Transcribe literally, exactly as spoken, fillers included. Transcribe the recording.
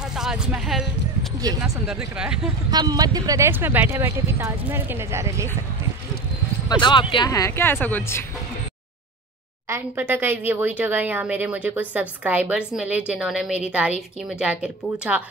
ताजमहल कितना सुंदर दिख रहा है। हम मध्य प्रदेश में बैठे बैठे भी ताजमहल के नज़ारे ले सकते हैं। बताओ आप क्या हैं, क्या ऐसा कुछ? एंड पता गाइस ये वही जगह है, यहाँ मेरे मुझे कुछ सब्सक्राइबर्स मिले जिन्होंने मेरी तारीफ़ की, मुझे आकर पूछा।